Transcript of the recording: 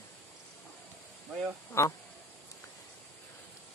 भयो। अँ।